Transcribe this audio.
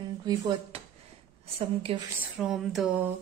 We bought some gifts from the